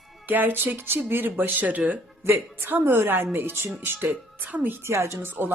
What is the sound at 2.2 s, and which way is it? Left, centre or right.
A woman's voice, right.